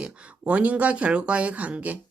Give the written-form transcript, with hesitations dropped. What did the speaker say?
원인과 결과의 관계.